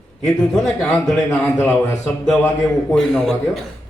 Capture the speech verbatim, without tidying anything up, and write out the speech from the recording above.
કીધું હતું ને કે આંધળીના આંધળા હોય, શબ્દ વાગે એવું કોઈ ન વાગે.